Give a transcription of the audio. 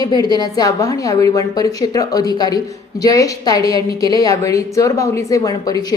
भेट देण्याचे आवाहन यावेळी वनपरिक्षेत्र अधिकारी जयेश तायडे यांनी केले. यावेळी चोरबाहुलीचे वनपरिक्षेत्र.